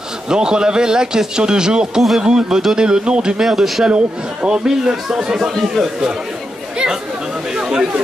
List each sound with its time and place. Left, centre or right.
0.3 s a man's voice: centre
3.4 s speech: centre
3.9 s a man's voice: right
4.6 s a man's voice: centre
7.5 s chatter: centre